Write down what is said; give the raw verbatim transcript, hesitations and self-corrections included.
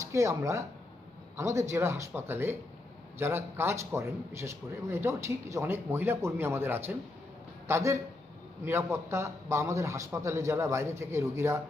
আজকে আমরা আমাদের জেলা হাসপাতালে যারা কাজ করেন বিশেষ করে, এবং এটাও ঠিক যে অনেক মহিলা কর্মী আমাদের আছেন, তাদের নিরাপত্তা বা আমাদের হাসপাতালে যারা বাইরে থেকে রোগীরা।